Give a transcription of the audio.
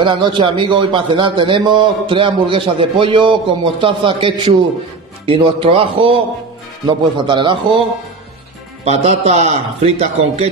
Buenas noches, amigos. Hoy para cenar tenemos tres hamburguesas de pollo con mostaza, ketchup y nuestro ajo. No puede faltar el ajo. Patatas fritas con ketchup.